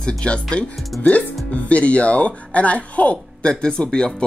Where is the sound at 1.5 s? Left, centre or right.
Left.